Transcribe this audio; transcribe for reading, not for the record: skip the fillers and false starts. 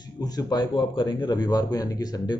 उस उपाय को आप करेंगे रविवार को, यानी कि संडे।